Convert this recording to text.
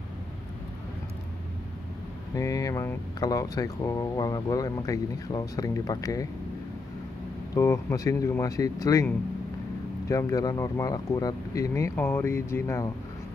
Ini emang kalau Seiko warna gold emang kayak gini kalau sering dipakai. Tuh mesin juga masih celing. Jam jalan normal akurat, ini original.